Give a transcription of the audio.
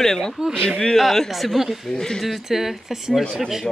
Lèvres, hein. J'ai bu. Ah, c'est bon, t'as signé le truc.